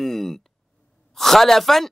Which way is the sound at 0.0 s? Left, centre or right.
Centre.